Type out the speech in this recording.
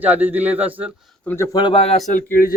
आदेश दिले असेल, तुमचे फळबाग असेल, केळीचे.